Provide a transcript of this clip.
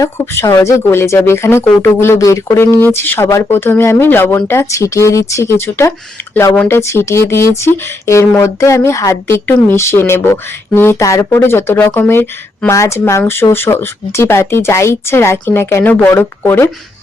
খুব সহজে গলে যাবে। এখানে কৌটোগুলো বের করে নিয়েছি। সবার প্রথমে আমি লবণটা ছিটিয়ে দিচ্ছি, কিছুটা লবণটা ছিটিয়ে দিয়েছি। এর মধ্যে আমি হাত দিয়ে একটু মিশিয়ে নেব। নিয়ে তারপরে যত রকমের মাছ, মাংস, সবজি পাতি যাই ইচ্ছা রাখি না কেন বরফ করে।